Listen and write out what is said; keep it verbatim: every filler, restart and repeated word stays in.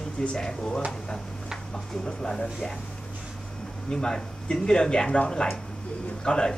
Chia sẻ của thầy Tần mặc dù rất là đơn giản, nhưng mà chính cái đơn giản đó nó lại có lợi.